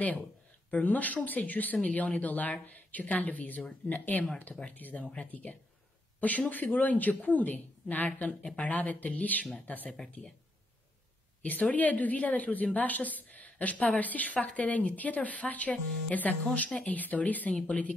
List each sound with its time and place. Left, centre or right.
0.7 s a woman's voice: left
5.1 s a woman's voice: left
8.3 s a woman's voice: left
11.4 s a woman's voice: left